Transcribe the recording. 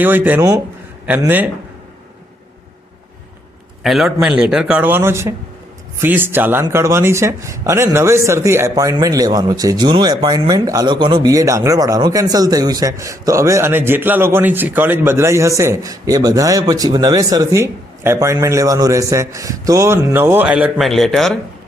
હોય તેનું એમને એલોટમેન્ટ લેટર કાઢવાનો છે, ફીસ ચાલાન કાઢવાની છે અને નવેસરથી એપોઇન્ટમેન્ટ લેવાનું છે. જૂનું એપોઇન્ટમેન્ટ આ લોકોનું બીએ ડાંગરવાડાનું કેન્સલ થયું છે, તો હવે અને જેટલા લોકોની કોલેજ બદલાઈ હશે એ બધાએ પછી નવેસરથી એપોઇન્ટમેન્ટ લેવાનું રહેશે. તો નવો એલોટમેન્ટ લેટર.